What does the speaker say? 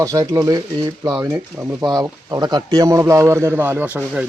വർഷമായിട്ടുള്ള ഈ പ്ലാവിന്. നമ്മളിപ്പോൾ അവിടെ കട്ട് ചെയ്യാൻ പോണ പ്ലാവ് പറഞ്ഞൊരു 4 വർഷമൊക്കെ കഴിഞ്ഞു.